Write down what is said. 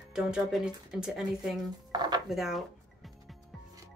Don't jump into anything without.